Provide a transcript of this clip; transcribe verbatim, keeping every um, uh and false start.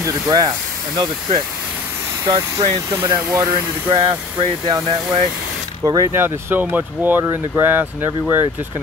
Into the grass, another trick. Start spraying some of that water into the grass, spray it down that way. But right now there's so much water in the grass and everywhere, it's just gonna